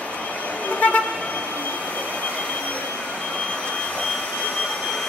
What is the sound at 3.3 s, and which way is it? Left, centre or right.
Jet engine, left.